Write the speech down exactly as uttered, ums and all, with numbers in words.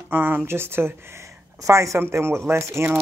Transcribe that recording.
um, just to find something with less animal.